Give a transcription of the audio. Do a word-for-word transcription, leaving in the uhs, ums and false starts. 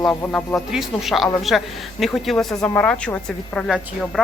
Вона була тріснувша, але вже не хотілося заморачуватися, відправляти її обратно.